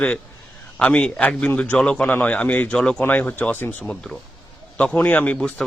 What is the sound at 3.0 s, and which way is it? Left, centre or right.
Speech, left.